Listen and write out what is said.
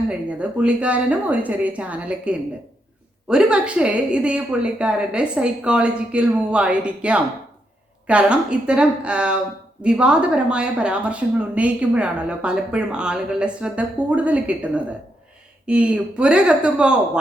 കഴിഞ്ഞത്. പുള്ളിക്കാരനും ഒരു ചെറിയ ചാനലൊക്കെ ഉണ്ട്. ഒരു പക്ഷേ ഇത് ഈ പുള്ളിക്കാരന്റെ സൈക്കോളജിക്കൽ മൂവ് ആയിരിക്കാം. കാരണം ഇത്തരം വിവാദപരമായ പരാമർശങ്ങൾ ഉന്നയിക്കുമ്പോഴാണല്ലോ പലപ്പോഴും ആളുകളുടെ ശ്രദ്ധ കൂടുതൽ കിട്ടുന്നത്. ഈ പുര കത്തുമ്പോൾ.